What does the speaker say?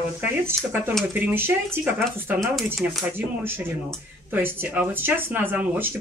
Вот колесочко, которое вы перемещаете и как раз устанавливаете необходимую ширину. То есть, а вот сейчас на замочке.